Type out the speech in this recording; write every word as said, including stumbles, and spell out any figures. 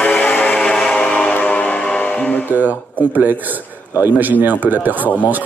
Bimoteur complexe. Alors imaginez un peu la performance.